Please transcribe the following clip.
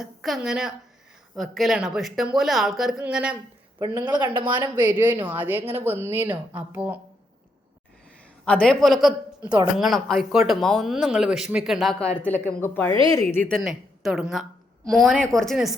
ഒക്കെ അങ്ങനെ വെക്കലാണ്. അപ്പോൾ ഇഷ്ടംപോലെ ആൾക്കാർക്ക് ഇങ്ങനെ പെണ്ണുങ്ങൾ കണ്ടമാനം വരുവേനു, ആദ്യം ഇങ്ങനെ വന്നീനു. അപ്പോൾ അതേപോലൊക്കെ തുടങ്ങണം. ആയിക്കോട്ടെ ഉമ്മ, ഒന്നും നിങ്ങൾ വിഷമിക്കണ്ട, ആ കാര്യത്തിലൊക്കെ നമുക്ക് പഴയ രീതിയിൽ തന്നെ തുടങ്ങാം. മോനെ കുറച്ച്.